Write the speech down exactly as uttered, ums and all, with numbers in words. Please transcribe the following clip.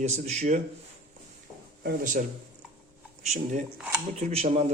Düşüyor. Arkadaşlar, şimdi bu tür bir şamandıra.